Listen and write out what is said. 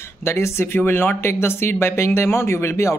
That is, if you will not take the seat by paying the amount, you will be out.